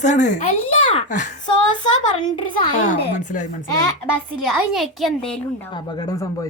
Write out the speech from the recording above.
ആണ്. അല്ല, സോസ പറഞ്ഞിട്ടൊരു സാധനം ഉണ്ട്. മനസ്സിലായി മനസ്സിലായി. ബസ്സില് അത് ഞെക്കി എന്തേലും ഉണ്ടാവും. അപകടം സംഭവിച്ചു.